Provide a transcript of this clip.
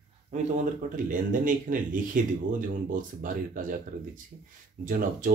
আমি তোমাদের কটা লেনদেন এখানে লিখে দিব, যেমন বলছে বাড়ির কাজ আকারে দিচ্ছি। জনাব।